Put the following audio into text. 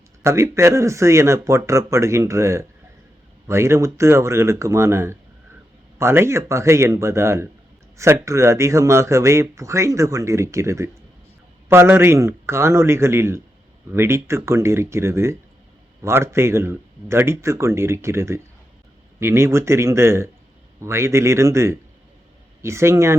கவிப்பேரரசு என போற்றப்படுகின்ற வைரமுத்து அவர்களுக்குமான பழைய பகை என்பதால் சற்று அதிகமாகவே புகைந்து கொண்டிருக்கிறது. பலரின் காணொளிகளில் வெடித்து கொண்டிருக்கிறது. வார்த்தைகள் தடித்து கொண்டிருக்கிறது. நினைவு தெரிந்த வயதிலிருந்து இசைஞானி.